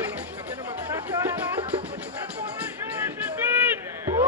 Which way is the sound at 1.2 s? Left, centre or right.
Centre.